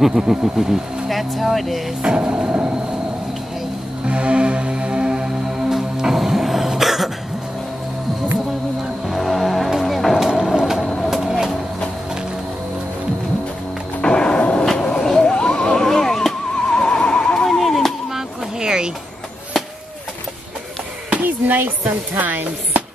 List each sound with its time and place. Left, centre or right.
0.0 s speech: centre
2.0 s music: right
2.5 s train: right
4.0 s music: right; by 7.1 s centre
9.0 s music: centre
10.1 s vehicle: centre
11.0 s train: centre
14.0 s music: left
17.0 s neigh: left
17.6 s a sound: centre
18.6 s vehicle: centre
21.1 s a sound: right
22.2 s chopping: right